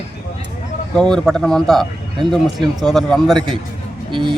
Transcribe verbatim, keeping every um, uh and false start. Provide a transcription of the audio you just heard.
కోవూరు పట్టణం అంతా హిందూ ముస్లిం సోదరులందరికీ ఈ.